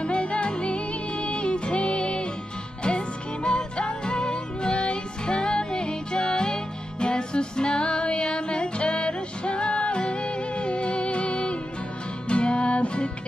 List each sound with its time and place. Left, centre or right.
0.0 s music: left
3.4 s music: left